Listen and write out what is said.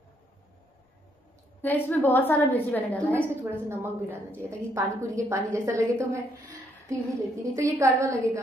इसमें बहुत सारा मिर्ची मैंने डाला है। इसमें थोड़ा सा नमक भी डालना चाहिए ताकि पानी पूरी के पानी जैसा लगे तो मैं पी भी लेती, नहीं तो ये कड़वा लगेगा।